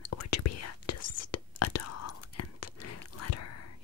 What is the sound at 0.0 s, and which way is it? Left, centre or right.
Whispering, left.